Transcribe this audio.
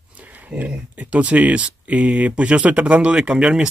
Entonces, pues yo estoy tratando de cambiar mi